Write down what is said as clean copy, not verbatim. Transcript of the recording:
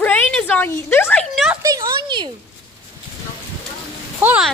Rain is on you. There's like nothing on you. Hold on.